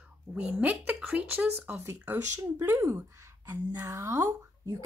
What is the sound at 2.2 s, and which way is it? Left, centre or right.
A woman's voice, right.